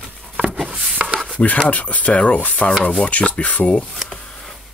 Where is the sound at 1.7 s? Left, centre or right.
Left.